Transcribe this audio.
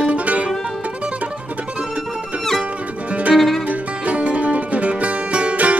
(no speech)